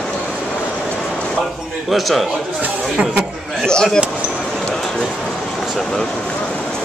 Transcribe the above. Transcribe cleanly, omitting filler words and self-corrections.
What's that?